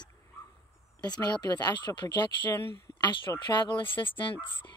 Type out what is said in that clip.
This may help you with astral projection, astral travel assistance.